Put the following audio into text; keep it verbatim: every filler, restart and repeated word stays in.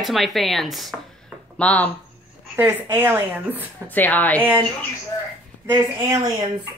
To my fans. Mom. There's aliens. Say hi. And there's aliens.